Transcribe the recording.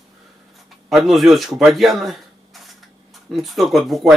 Одну звездочку бадьяна. Столько вот буквально.